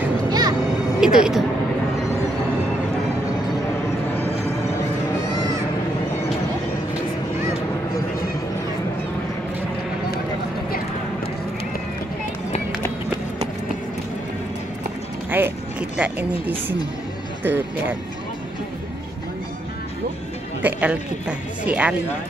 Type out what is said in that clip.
Itu. Ayo kita ini di sini. Tuh lihat TL kita si Ali.